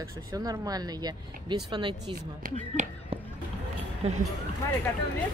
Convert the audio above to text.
Так что все нормально, я без фанатизма. Марик, а ты умеешь?